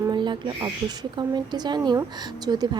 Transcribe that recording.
কেমন লাগলো অবশ্যই কমেন্টে জানিও। যদি।